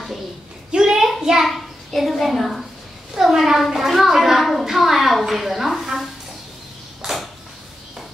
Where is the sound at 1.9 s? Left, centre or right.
Centre.